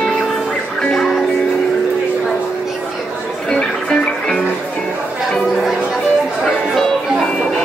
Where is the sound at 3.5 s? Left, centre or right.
Centre.